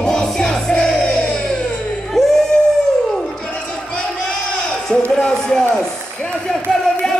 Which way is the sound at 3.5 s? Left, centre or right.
Left.